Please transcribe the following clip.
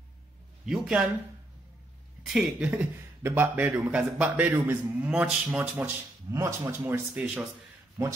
You can take the back bedroom, because the back bedroom is much, much, much, much, much more spacious, much.